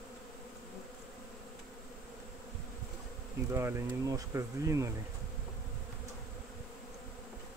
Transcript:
Далее немножко сдвинули.